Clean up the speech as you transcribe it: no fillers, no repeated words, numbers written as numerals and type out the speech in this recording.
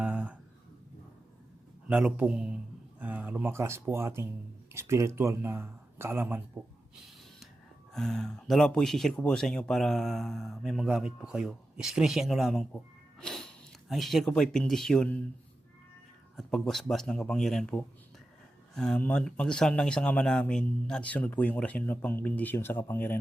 Lalo pong lumakas po ating spiritual na kaalaman po. Dalawa po isi-share ko po sa inyo para may magamit po kayo. Screenshot nyo lamang po. Ang isi-share ko po ay bendisyon at pagbasbas ng kapangyarihan po. Magdasal ng isang ama namin at isunod po yung orasyon na pang bendisyon sa kapangyarihan.